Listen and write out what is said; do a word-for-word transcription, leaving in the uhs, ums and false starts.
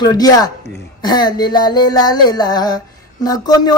Claudia, lela lela lela, nakomi.